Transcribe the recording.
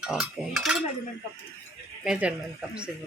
Okay. Measurement cup. Measurement cup.